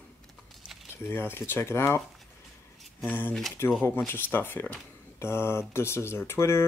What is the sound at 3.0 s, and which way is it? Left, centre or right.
Speech, left.